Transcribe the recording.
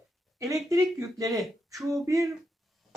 Elektrik yükleri Q1.